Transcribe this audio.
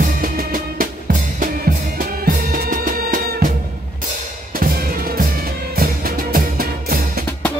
(no speech)